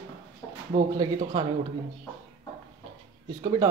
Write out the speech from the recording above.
भूख लगी तो खाने उठ गई। इसको भी।